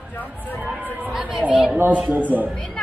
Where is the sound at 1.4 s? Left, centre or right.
Right.